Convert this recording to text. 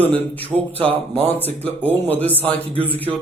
Çok da mantıklı olmadığı sanki gözüküyor.